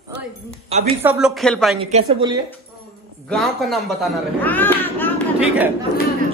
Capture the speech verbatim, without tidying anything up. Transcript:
अभी सब लोग खेल पाएंगे। कैसे बोलिए? गांव का नाम बताना रहे, ठीक है।